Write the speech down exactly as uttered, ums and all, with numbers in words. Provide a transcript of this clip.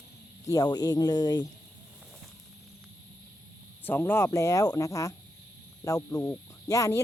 เกี่ยวเองเลย สองรอบแล้วนะคะ เราปลูกหญ้านี้